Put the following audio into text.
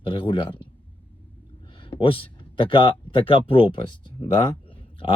Регулярно. Ось така пропасть. Да?